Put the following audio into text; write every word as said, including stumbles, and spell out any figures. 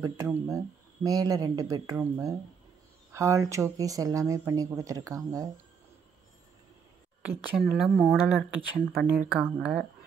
Bedroom, மேலே ரெண்டு bedroom, hall, showcase எல்லாமே பண்ணி கொடுத்துருக்காங்க. கிச்சனில் மாடலர் கிச்சன் பண்ணியிருக்காங்க.